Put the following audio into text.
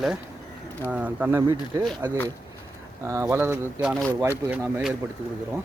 தன்னை மீட்டுட்டு அது வளர்கிறதுக்கான ஒரு வாய்ப்புகளை நாம் ஏற்படுத்தி கொடுக்குறோம்.